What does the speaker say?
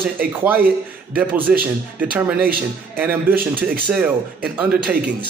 A quiet deposition, determination, and ambition to excel in undertakings.